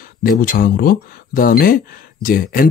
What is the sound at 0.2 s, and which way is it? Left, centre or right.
Speech, left.